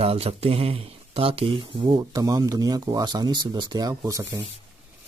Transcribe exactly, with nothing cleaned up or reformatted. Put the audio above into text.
डाल सकते हैं ताकि वो तमाम दुनिया को आसानी से दस्तयाब हो सकें।